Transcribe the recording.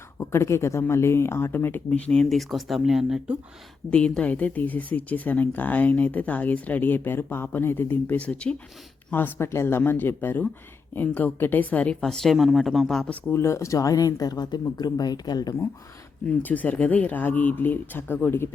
ఒక్కడికే కదా, మళ్ళీ ఆటోమేటిక్ మిషన్ ఏం తీసుకొస్తాంలే అన్నట్టు దీంతో అయితే తీసేసి ఇచ్చేసాను. ఇంకా ఆయన అయితే తాగేసి రెడీ అయిపోయారు. పాపను అయితే దింపేసి వచ్చి హాస్పిటల్ వెళ్దామని చెప్పారు. ఇంకా ఒక్కటేసారి ఫస్ట్ టైం అనమాట మా పాప స్కూల్లో జాయిన్ అయిన తర్వాత ముగ్గురం బయటకు వెళ్ళడము. చూసారు కదా, ఈ రాగి ఇడ్లీ చక్కగా ఉడికి.